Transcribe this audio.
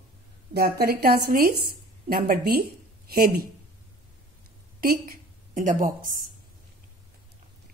The correct answer is number B, heavy. Tick in the box.